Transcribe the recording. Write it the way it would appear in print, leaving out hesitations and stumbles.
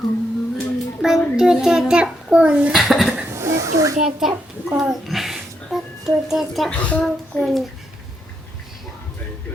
Bantu tetap kona. Bantu tetap kona. Bantu tetap kona.